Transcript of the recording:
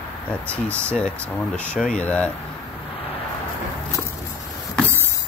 That T6, I wanted to show you that.